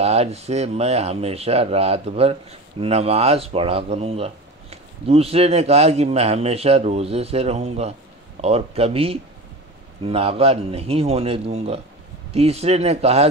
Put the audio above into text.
आज से मैं हमेशा रात भर नमाज पढ़ा करूँगा। दूसरे ने कहा कि मैं हमेशा रोज़े से रहूँगा और कभी नागा नहीं होने दूँगा। तीसरे ने कहा।